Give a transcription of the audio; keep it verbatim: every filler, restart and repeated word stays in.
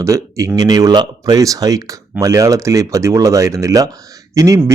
ഇങ്ങനെയുള്ള price hike മലയാളത്തിലെ പതിവുള്ളതായിരുന്നില്ല. ഇനി.